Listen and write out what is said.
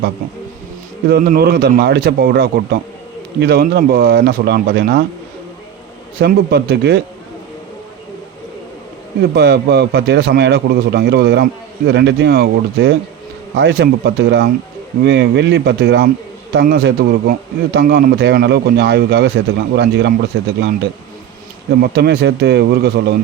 பார்ப்போம். இது வந்து நொறுங்குத்தன்மை, அடித்த பவுடராக கொட்டும். இதை வந்து நம்ம என்ன சொல்கிறாங்கன்னு பார்த்தீங்கன்னா, செம்பு 10க்கு இது 10 இடம் சம இடம் கொடுக்க சொல்கிறாங்க. 20 கிராம். இது ரெண்டுத்தையும் கொடுத்து ஆயுசெம்பு 10 கிராம், வெள்ளி 10 கிராம், தங்கம் சேர்த்து கொடுக்கும். இது தங்கம் நம்ம தேவையான அளவு கொஞ்சம் ஆய்வுக்காக சேர்த்துக்கலாம், ஒரு 5 கிராம் கூட சேர்த்துக்கலான்ட்டு. இது மொத்தமே சேர்த்து உருக்க சொல்ல வந்து.